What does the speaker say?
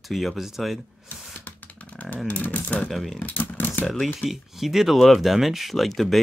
to the opposite side. And it's not gonna be... Sadly, he did a lot of damage. Like the